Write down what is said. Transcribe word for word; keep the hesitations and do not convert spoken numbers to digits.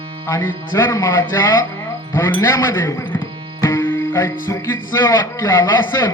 आणि जर माझ्या बोलण्यामध्ये काही चुकीचं वाक्य आलं असेल.